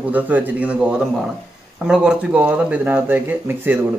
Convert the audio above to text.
കുതിർത്ത് വെച്ചിരിക്കുന്ന ഗോതമ്പാണ്. നമ്മൾ കുറച്ച് ഗോതമ്പ് ഇതിനകത്തേക്ക് മിക്സ് ചെയ്ത് കൊടുക്കും.